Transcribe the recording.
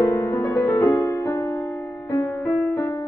(no speech)